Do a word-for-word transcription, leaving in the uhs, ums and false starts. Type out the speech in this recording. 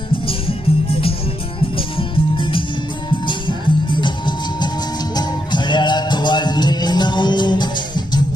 घड्याळात वाजले नऊ.